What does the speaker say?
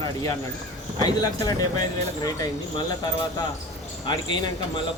అడిగా అన్నాడు. 5,75,000కు రేట్ అయింది. మళ్ళీ తర్వాత ఆడికి అయినాక మళ్ళీ.